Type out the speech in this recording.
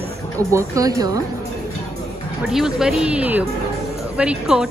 A worker here, but he was very, very curt.